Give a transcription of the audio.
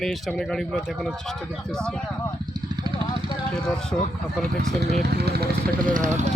সামনে গাড়িগুলো দেখানোর চেষ্টা করতেছি। প্রিয় দর্শক, আপনারা দেখছেন মেহেরপুর মোটরসাইকেলের হাট।